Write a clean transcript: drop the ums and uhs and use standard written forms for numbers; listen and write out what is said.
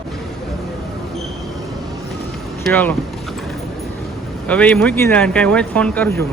ચાલો, હવે એ મૂકી જાય ને કાંઈ હોય તો ફોન કરજો.